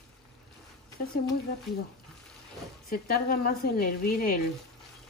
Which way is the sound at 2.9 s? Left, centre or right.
Left.